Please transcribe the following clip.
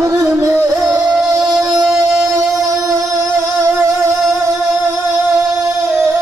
में।